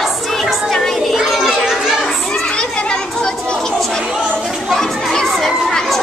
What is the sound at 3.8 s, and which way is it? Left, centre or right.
Chatter, centre.